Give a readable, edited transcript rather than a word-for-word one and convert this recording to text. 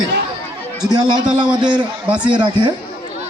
যদি আল্লাহ তাআলা আমাদের বাঁচিয়ে রাখে।